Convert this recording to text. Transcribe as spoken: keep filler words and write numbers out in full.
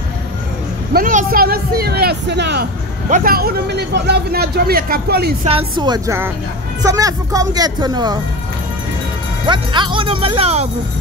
I know sound serious, you know. But I only live up love in Jamaica, police and soldier. So I have to come get you know. But I only my love.